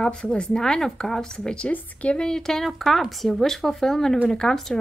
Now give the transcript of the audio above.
Cups with Nine of Cups, which is giving you Ten of Cups. Your wish fulfillment when it comes to